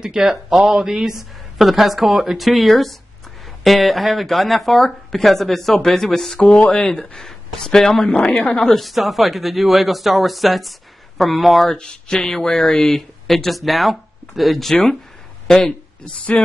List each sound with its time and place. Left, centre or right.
0.0 s speech: centre
11.7 s speech: centre
16.3 s a sound: centre